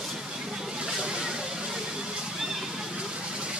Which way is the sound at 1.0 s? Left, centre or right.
Right.